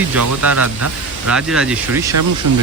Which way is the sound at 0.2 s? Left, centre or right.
Right.